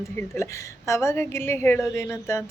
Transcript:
ಅಂತ ಹೇಳ್ತಾಳೆ. ಆವಾಗ ಗಿಲ್ಲಿ ಹೇಳೋದೇನಂತ.